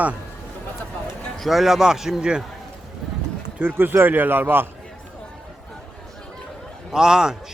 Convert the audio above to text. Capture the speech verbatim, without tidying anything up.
Şöyle bak şimdi. Türkü söylüyorlar bak. Aha.